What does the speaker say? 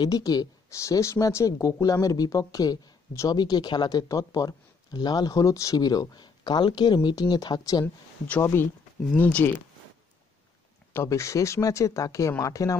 এদিকে শেষ ম্যাচে গোকুলামের বিপক্ষে জবিকে খেলাতে তৎপর লাল হলুদ শিবিরও। কালকের মিটিংয়ে থাকছেন জবি নিজে। তবে শেষ ম্যাচে তাকে মাঠে নামা।